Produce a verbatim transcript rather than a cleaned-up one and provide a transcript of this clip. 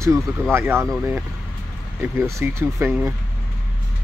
Twos look alike, y'all know that. If you're a C two fan.